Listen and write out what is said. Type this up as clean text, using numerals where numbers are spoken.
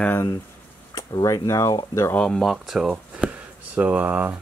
And right now they're all Moktow. So